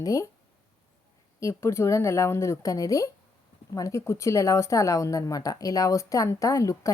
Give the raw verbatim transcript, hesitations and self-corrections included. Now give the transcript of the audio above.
ఇప్పుడు చూడండి ఎలా ఉంది లుక్ అనేది. మనకి కుర్చీలు ఎలా వస్తే అలా ఉందన్నమాట. ఇలా వస్తే అంత లుక్.